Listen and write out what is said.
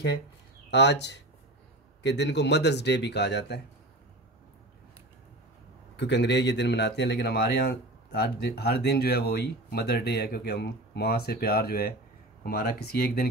है। आज के दिन को मदर्स डे भी कहा जाता है क्योंकि अंग्रेज़ ये दिन मनाते हैं, लेकिन हमारे यहाँ हर दिन जो है वही मदर डे है, क्योंकि हम माँ से प्यार जो है हमारा किसी एक दिन।